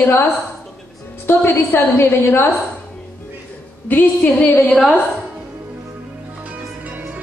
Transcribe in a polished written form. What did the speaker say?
Раз, 150 гривень раз, 200 гривень раз.